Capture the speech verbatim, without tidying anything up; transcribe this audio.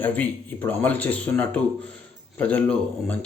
అవి ఇప్పుడు అమలు చేస్తున్నట్టు ప్రజల్లో మంచి.